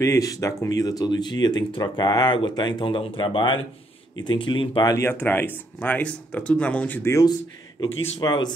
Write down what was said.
Peixe, dá comida todo dia, tem que trocar água, tá? Então dá um trabalho e tem que limpar ali atrás. Mas tá tudo na mão de Deus. Eu quis